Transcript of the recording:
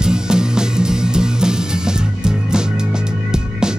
(no speech)